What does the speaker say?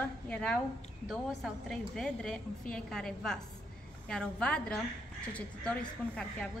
Erau două sau trei vedre în fiecare vas, iar o vadră, cercetătorii spun că ar fi avut